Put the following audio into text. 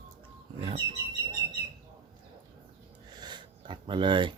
นะครับ ตักมาเลย